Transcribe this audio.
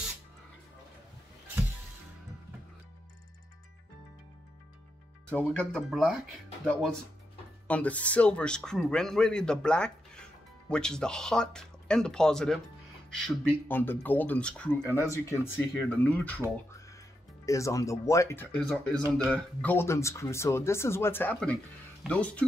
So we got the black that was on the silver screw, and really the black, which is the hot and the positive, should be on the golden screw. And as you can see here, the neutral is on the white, is on the golden screw. So this is what's happening. Those two